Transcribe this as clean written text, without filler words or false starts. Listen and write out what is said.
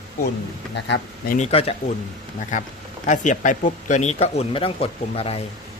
อุ่นนะครับ ในนี้ก็จะอุ่นนะครับ ถ้าเสียบไปปุ๊บตัวนี้ก็อุ่นไม่ต้องกดปุ่มอะไร